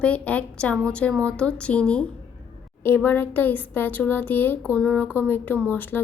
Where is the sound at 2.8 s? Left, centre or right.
Left.